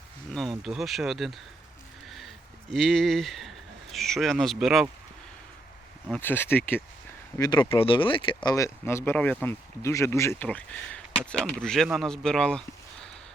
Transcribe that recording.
Ну, того ще один. І що я назбирав? Оце стільки. Відро, правда, велике, але назбирав я там дуже-дуже трохи. А це он дружина назбирала.